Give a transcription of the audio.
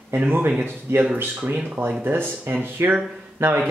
And moving it to the other screen like this, and here now I